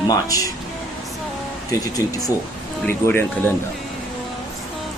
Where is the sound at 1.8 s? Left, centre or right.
Centre.